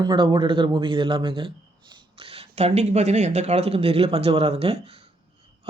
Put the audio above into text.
ஓட்டு எடுக்கிற பூமிங்க இது எல்லாமேங்க. தண்ணிக்கு பார்த்தீங்கன்னா எந்த காலத்துக்கும் இந்த ஏரியாவில் பஞ்சம் வராதுங்க.